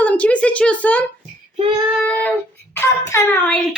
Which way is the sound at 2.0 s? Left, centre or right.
Left.